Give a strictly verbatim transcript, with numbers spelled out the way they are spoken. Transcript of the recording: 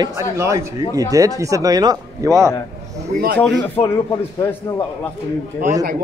I didn't lie to you. You did? You said no, you're not. You are. Yeah. We might told him to phone him up on his personal last time we came. Okay.